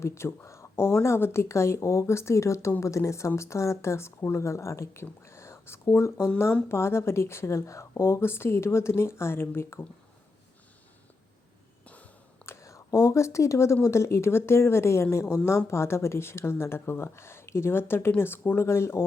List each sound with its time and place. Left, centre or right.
0.0 s speech: left
12.5 s speech: left